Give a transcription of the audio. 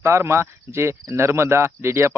વિસ્તારમાં જે નર્મદા, ડેડિયાપાડા.